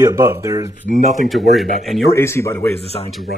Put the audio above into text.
Above. There's nothing to worry about. And your AC, by the way, is designed to run.